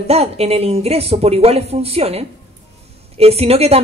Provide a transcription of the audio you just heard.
En el ingreso por iguales funciones, sino que también